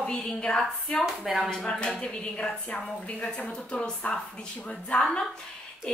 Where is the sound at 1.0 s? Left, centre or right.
Centre.